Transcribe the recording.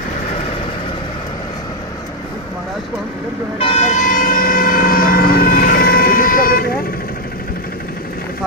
इस महाराज को हम इधर जो है यहाँ पर रिलीज कर देते हैं।